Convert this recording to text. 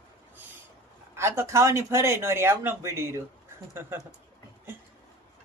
આ તો ખાવાની ફરે ન રહી, આમનામ પડી રહ્યું.